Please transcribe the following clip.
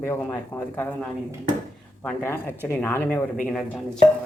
உபயோகமாக இருக்கும். அதுக்காக நான் இது வந்து பண்ணுறேன். ஆக்சுவலி நானுமே ஒரு பிகினர் தான் வச்சுக்கோங்க.